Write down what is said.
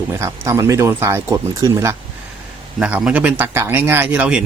ถูกไหมครับ ถ้ามันไม่โดนทรายกรดมันขึ้นไหมล่ะ นะครับ มันก็เป็นตรรกะง่ายๆที่เราเห็น